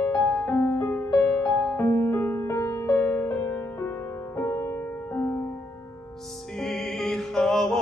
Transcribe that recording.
See how